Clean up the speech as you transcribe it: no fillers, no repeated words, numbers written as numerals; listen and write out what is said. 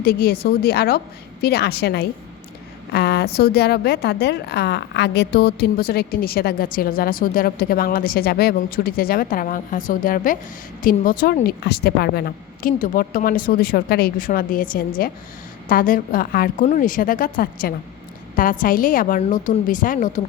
গিয়ে সৌদি আরব ফিরে আসে নাই। সৌদি আরবে তাদের আগে তো 3 বছরের একটি নিষেধাজ্ঞা ছিল, যারা সৌদি আরব থেকে বাংলাদেশে যাবে এবং ছুটিতে যাবে তারা সৌদি আরবে 3 বছর আসতে পারবে না। কিন্তু বর্তমানে সৌদি সরকার এই ঘোষণা দিয়েছেন যে তাদের আর কোনো নিষেধাজ্ঞা থাকছে না, তারা চাইলেই আবার নতুন ভিসায় নতুন।